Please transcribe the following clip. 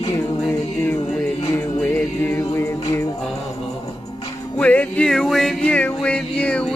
You, with you, with you, with you, with you. With you, with you, with you.